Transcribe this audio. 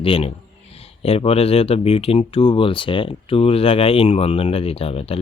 দিয়ে নেব। এরপরে যেহেতু বিউটিন 2 বলছে, 2-র জায়গায় ইন বন্ধনটা দিতে হবে, তাহলে।